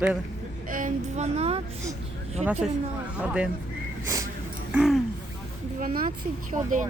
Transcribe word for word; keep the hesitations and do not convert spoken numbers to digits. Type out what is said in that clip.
Били. дванадцять, дванадцять, чотирнадцять. один. дванадцять, один.